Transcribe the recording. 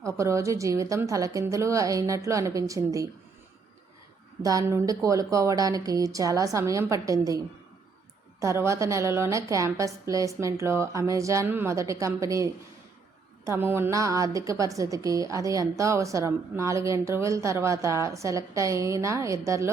ఒకరోజు జీవితం తలకిందులు అయినట్లు అనిపించింది. దాని నుండి కోలుకోవడానికి చాలా సమయం పట్టింది. తరువాత నెలలోనే క్యాంపస్ ప్లేస్మెంట్లో అమెజాన్ మొదటి కంపెనీ. తమ ఉన్న ఆర్థిక పరిస్థితికి అది ఎంతో అవసరం. నాలుగు ఇంటర్వ్యూల తర్వాత సెలెక్ట్ అయిన ఇద్దరిలో.